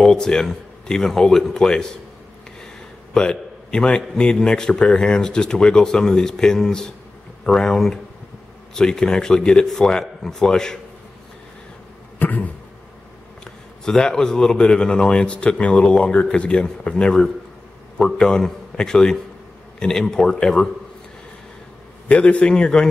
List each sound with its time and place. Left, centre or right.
0.0 s speech: centre
3.2 s a man's voice: centre
12.2 s a sound: left
13.4 s a man's voice: centre
22.0 s a man's voice: left